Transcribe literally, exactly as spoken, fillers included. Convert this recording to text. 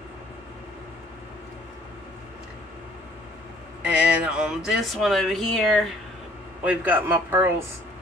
And on this one over here, we've got my pearls.